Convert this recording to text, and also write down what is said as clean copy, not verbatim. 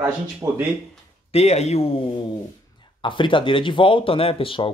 Pra gente poder ter aí a fritadeira de volta, né, pessoal?